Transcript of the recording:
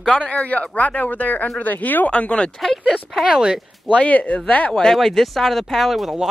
Got an area right over there under the hill. I'm going to take this pallet, lay it that way. That way this side of the pallet with a lot